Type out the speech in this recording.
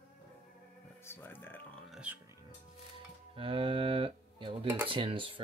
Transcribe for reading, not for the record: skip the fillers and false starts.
Let's slide that on the screen. Yeah, we'll do the tins first.